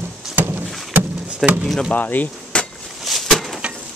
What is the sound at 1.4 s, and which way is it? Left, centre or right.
Speech, centre.